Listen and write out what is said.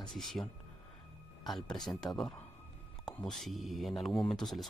Transición al presentador, como si en algún momento se les